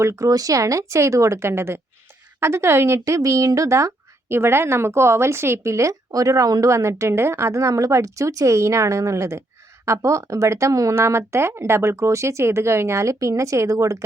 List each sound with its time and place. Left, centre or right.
0.0 s speech: right